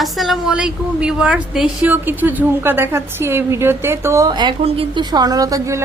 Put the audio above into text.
আসসালামু আলাইকুম ভিউয়ার্স, দেশীয় কিছু ঝুমকা দেখাচ্ছি এই ভিডিওতে। তো এখন কিন্তু স্বর্ণলতা।